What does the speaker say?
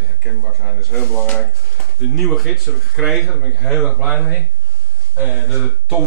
Herkenbaar zijn, dat is heel belangrijk. De nieuwe gids heb ik gekregen, daar ben ik heel erg blij mee. De Tom.